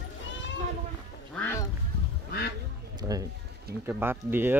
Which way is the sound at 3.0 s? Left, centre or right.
Centre.